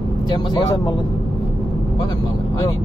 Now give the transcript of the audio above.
Semmosia. Vasemmalle. Vasemmalle. Ai niin.